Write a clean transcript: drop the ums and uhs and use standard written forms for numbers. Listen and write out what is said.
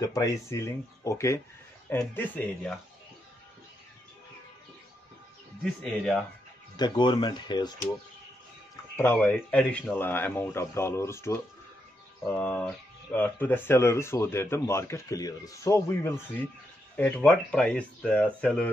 The price ceiling, okay, and this area the government has to provide additional amount of dollars to the sellers so that the market clears. So we will see at what price the seller.